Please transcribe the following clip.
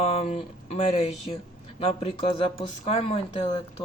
мережі. Наприклад, запускаємо інтелектуальну.